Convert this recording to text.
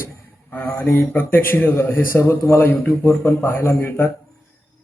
आणि प्रत्यक्ष हे सर्व तुम्हाला यूट्यूबवर पण पाहायला मिळतात.